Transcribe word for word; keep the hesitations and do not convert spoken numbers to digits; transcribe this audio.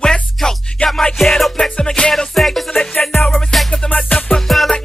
West Coast. Got my ghetto plex and my ghetto sag, just to let you know where it's at, cause the motherfucker like.